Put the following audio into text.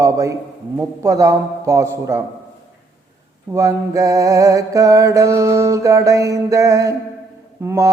30ஆம் பாசுரம். வங்க கடல் கடைந்த.